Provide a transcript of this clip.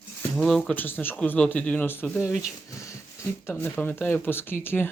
Головка чесничку злотий 99. Хліб там не пам'ятаю по скільки.